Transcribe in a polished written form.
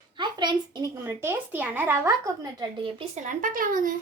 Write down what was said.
Hi friends, இன்றைக்கி நம்ம டேஸ்டியான ரவா கோகனட் லட்டு எப்படி செய்யலான்னு பார்க்கலாம் வாங்க.